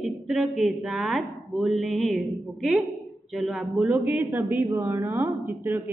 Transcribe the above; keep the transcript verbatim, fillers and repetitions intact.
चित्र के साथ बोलने हैं। ओके, चलो आप बोलोगे सभी वर्ण चित्र के।